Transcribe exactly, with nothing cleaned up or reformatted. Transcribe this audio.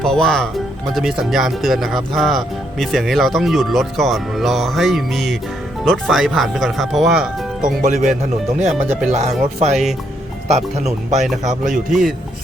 เพราะว่ามันจะมีสัญญาณเตือนนะครับ ถ้ามีเสียงนี้เราต้องหยุดรถก่อน รอให้มีรถไฟผ่านไปก่อนครับ เพราะว่าตรงบริเวณถนนตรงเนี้ยมันจะเป็นรางรถไฟ ตัดถนนไปนะครับ เราอยู่ที่